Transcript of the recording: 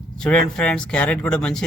చూడండి friends, carrot కూడా మంచి.